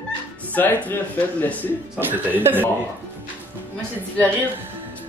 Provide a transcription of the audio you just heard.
S'être fait laisser. Ça peut être allé. Moi, j'ai dit Floride.